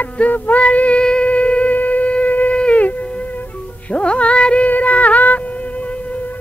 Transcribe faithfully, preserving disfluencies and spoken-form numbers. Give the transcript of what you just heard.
भर शोर रहा।